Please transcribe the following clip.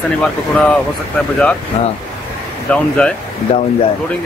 शनिवार को थोड़ा हो सकता है बाजार डाउन जाए। डाउन जाए। लोडिंग।